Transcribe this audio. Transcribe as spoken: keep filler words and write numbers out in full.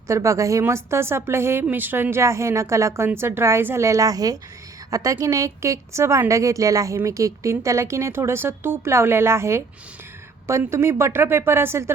तर बघा, हे मस्त असं आपलं हे मिश्रण जे आहे ना कलाकंदचं ड्राय झालेलं आहे. आता की नाही केकचं भांडं घेतलेलं आहे मी, केक टीन, त्याला की नाही थोडंसं तूप लावलेलं आहे. पण तुम्ही बटर पेपर असेल तर.